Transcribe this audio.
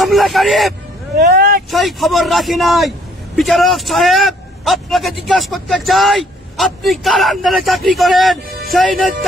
হামলাকারী সেই খবর রাখি নাই। বিচারক সাহেব, আপনাকে জিজ্ঞাসা করতে চাই, আপনি কার আন্ডারে চাকরি করেন? সেই।